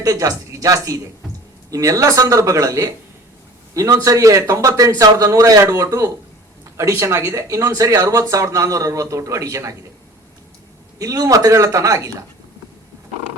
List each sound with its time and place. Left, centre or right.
0.0 s a man's voice: right
10.9 s a man's voice: right